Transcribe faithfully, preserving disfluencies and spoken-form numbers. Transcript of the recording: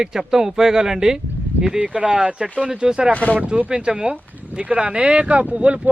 మీకు చెప్తాం ఉపయోగాలండి. ఇది ఇక్కడ చెట్టు ఉంది చూసారు, అక్కడ ఒకటి చూపించము. ఇక్కడ అనేక పువ్వులు.